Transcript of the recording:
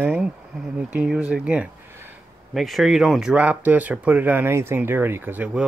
Thing, and you can use it again. Make sure you don't drop this or put it on anything dirty, because it will.